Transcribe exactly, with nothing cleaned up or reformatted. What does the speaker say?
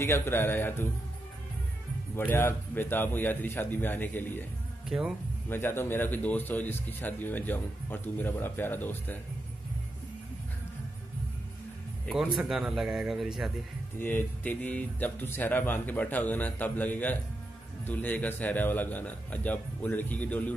क्या करा रहा है यार तू? बड़ा बेताब हूँ यार तेरी शादी में आने के लिए। क्यों? मैं चाहता हूँ मेरा कोई दोस्त हो जिसकी शादी में मैं जाऊँ, और तू मेरा बड़ा प्यारा दोस्त है। कौन सा गाना लगाएगा मेरी शादी? ये तेरी जब तू सहरा बांध के बैठा होगा ना, तब लगेगा दूल्हे का सहरा वाला गाना, और जब वो लड़की की डोली।